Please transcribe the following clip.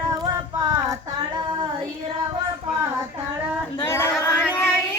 हिरव पाताळ, हिरव पाताळ. दडवाण्या.